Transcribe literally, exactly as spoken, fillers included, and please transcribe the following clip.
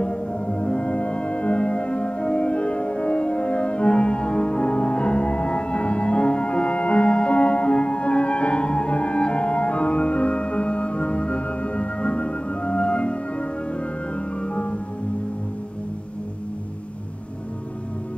(no speech)